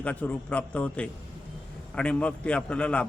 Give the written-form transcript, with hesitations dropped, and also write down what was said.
रूप प्राप्त होते आणि मग ती आपल्याला लाभ.